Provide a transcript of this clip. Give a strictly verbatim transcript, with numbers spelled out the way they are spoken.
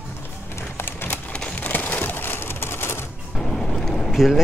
빌.